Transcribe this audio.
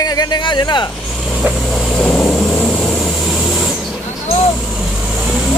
Gandeng aja nak.